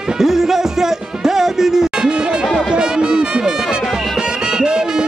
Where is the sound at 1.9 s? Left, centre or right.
Right.